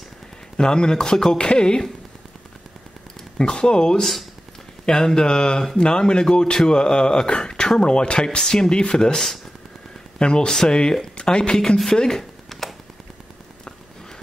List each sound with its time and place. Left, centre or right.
0.6 s speech: centre
1.4 s speech: left
3.3 s speech: left
4.0 s speech: centre
4.8 s speech: centre